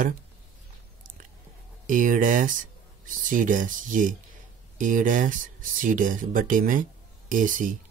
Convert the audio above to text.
A dash C dash, ये ए dash C dash बटे में AC।